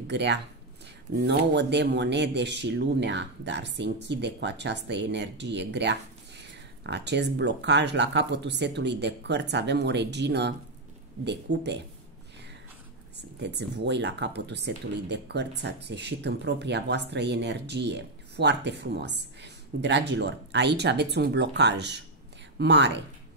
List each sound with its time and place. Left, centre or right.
0.0 s speech: right
13.1 s speech: right